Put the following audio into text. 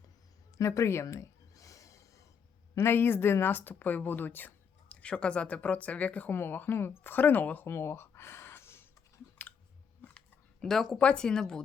Неприємний. Наїзди, наступи будуть, якщо казати про це, в яких умовах? Ну, в хренових умовах. Деокупації не буде.